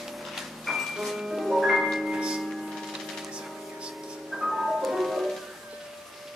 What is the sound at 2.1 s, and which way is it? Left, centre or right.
Music, centre.